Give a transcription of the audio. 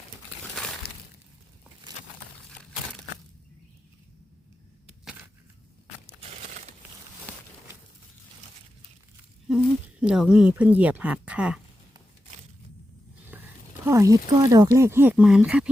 ดอกนี้เพิ่นเหยียบหักค่ะ พ้อเห็ดกอดอกแรกแหกหมานค่ะ